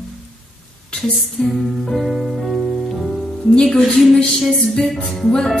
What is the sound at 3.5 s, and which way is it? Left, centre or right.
Music, left.